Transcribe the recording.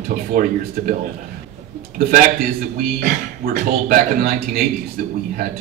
Took 4 years to build. The fact is that we were told back in the 1980s that we had to